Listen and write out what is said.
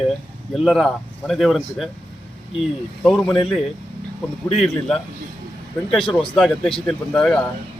ಎಲ್ಲರ ಮನೆ ದೇವರಂತಿದೆ. ಈ ತವರು ಮನೆಯಲ್ಲಿ ಒಂದು ಗುಡಿ ಇರಲಿಲ್ಲ. ವೆಂಕಟೇಶ್ವರ ಹೊಸದಾಗಿ ಅಧ್ಯಕ್ಷತೆಯಲ್ಲಿ ಬಂದಾಗ.